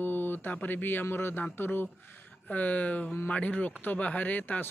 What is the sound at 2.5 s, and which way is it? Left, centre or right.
Speech, left.